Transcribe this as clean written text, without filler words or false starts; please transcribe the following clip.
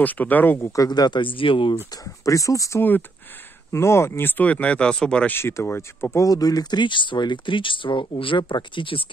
То, что дорогу когда-то сделают, присутствует, но не стоит на это особо рассчитывать. По поводу электричества, электричество уже практически